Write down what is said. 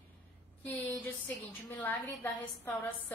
Que diz o seguinte: Milagre da Restauração.